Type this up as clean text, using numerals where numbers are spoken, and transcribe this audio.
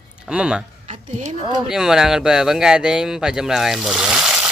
ஆமாம்மா, நாங்கள் இப்போ வெங்காயத்தையும் பச்சை மிளகாயும் போடுவோம்.